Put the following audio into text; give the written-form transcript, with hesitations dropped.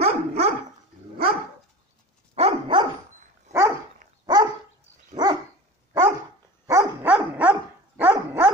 (no speech)